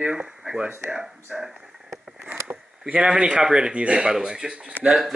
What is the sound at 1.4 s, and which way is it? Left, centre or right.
Radio, centre.